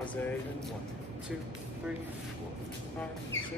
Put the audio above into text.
And 1, 2, 3, 4, 5, 6.